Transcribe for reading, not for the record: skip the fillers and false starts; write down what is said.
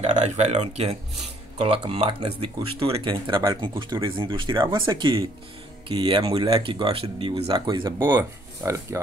Garagem velha onde que a gente coloca máquinas de costura, que a gente trabalha com costuras industrial. Você que é mulher, que gosta de usar coisa boa, olha aqui, ó.